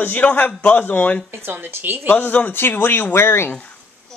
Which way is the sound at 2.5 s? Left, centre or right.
Left.